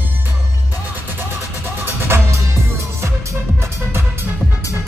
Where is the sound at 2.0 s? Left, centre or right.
Right.